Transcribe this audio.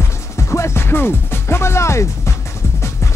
Quest Crew, come alive.